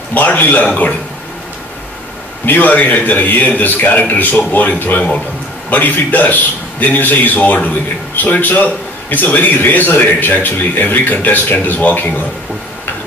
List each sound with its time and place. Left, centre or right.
0.1 s a man's voice: left
2.4 s a man's voice: left